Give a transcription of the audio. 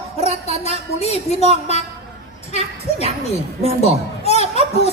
รัตนบุรีพี่น้องมักคักคือหยังนี่ แม่นบอก เออมาปู